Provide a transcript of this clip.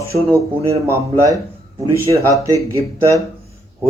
ধর্ষণ ও খুনের মামলায় পুলিশের হাতে গ্রেপ্তার।